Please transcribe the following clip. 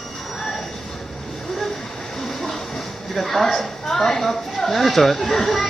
You got thoughts? Stop, stop. No, it's alright.